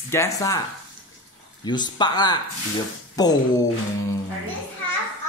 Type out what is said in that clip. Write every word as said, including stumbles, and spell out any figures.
Gas 啦，有 spark 啦，有 boom。